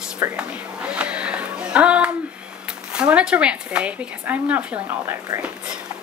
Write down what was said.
Just forgive me. I wanted to rant today because I'm not feeling all that great.